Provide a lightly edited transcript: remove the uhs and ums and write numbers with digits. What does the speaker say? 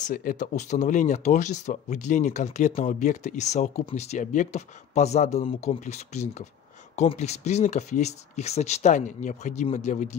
Это установление тождества, выделение конкретного объекта из совокупности объектов по заданному комплексу признаков. Комплекс признаков есть их сочетание, необходимое для выделения.